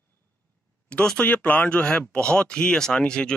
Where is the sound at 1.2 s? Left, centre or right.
Left.